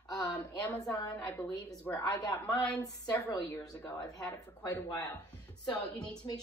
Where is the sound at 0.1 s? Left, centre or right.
Centre.